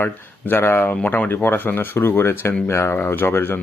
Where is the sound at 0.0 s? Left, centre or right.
Left.